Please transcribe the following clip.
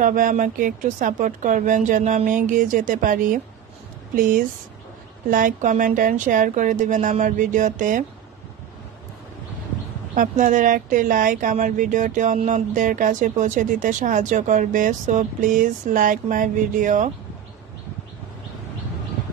সবাই আমাকে একটু সাপোর্ট করবেন যেন আমি এগিয়ে যেতে পারি। Please like, comment and share করে দিবেন আমার ভিডিওতে। আপনাদের একটি লাইক আমার ভিডিওটি অন্যদের কাছে পৌঁছে দিতে সাহায্য করবে। So please like my video.